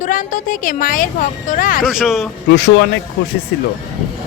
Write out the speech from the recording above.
দূরান্ত থেকে মায়ের ভক্তরা আসে। টুসু অনেক খুশি ছিল।